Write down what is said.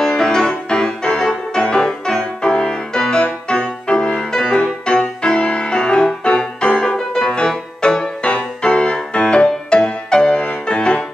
(no speech)